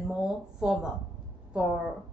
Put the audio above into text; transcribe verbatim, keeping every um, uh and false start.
More formal for.